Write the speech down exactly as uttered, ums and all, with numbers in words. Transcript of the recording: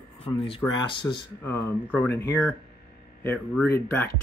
From these grasses um, growing in here, it rooted back.